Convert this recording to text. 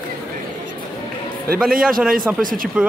Et balayage, Anaïs, un peu si tu peux.